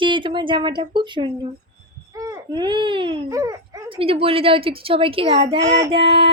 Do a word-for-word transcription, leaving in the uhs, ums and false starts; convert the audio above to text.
তোমার জামাটা খুব সুন্দর। হুম, তুমি তো বলে দাও তো সবাইকে রাধা রাধা।